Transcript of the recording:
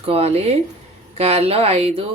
కోవాలి. గారెలో 5.